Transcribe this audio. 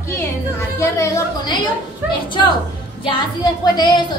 Aquí alrededor con ellos es show. Ya así después de eso.